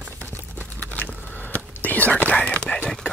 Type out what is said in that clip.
These are diabetic.